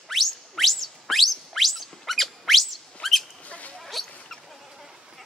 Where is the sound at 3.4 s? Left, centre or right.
Left.